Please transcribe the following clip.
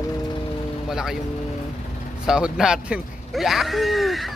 Malaki yung sahod natin. Yahoo!